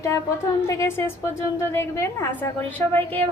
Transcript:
এটা প্রথম থেকে শেষ পর্যন্ত দেখবেন, আশা করি সবাইকে।